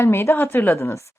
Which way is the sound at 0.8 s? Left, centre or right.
Left.